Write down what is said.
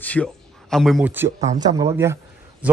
11 triệu 800 các bác nhé.